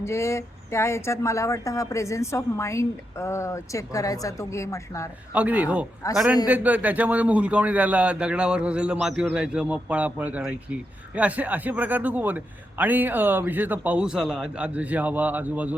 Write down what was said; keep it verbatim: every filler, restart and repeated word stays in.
म्हणजे त्या ह्याच्यात मला वाटतं हा presence of mind check करायचा तो गेम असणार. अगदी हो, कारण ते त्याच्यामध्ये मग हुलकावणी द्यायला, दगडावर असेल तर मातीवर जायचं, मग पळापळ करायची, हे असे असे प्रकार तर खूप होते. आणि अ, विशेषतः पाऊस आला, आज आज जशी हवा आजूबाजूला.